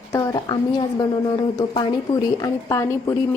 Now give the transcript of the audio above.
तर आम्ही आज बनवणार होतो पाणीपुरी आणि पाणीपुरी मी.